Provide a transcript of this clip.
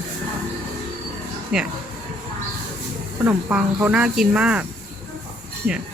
เนี่ย ขนมปังเขาน่ากินมาก เนี่ย